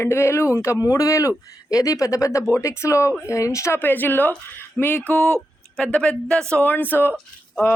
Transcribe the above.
2000, ఇంకా 3000. ఏది పెద్ద పెద్ద బోటిక్స్లో, ఇన్స్టా పేజీల్లో మీకు పెద్ద పెద్ద సోన్స్.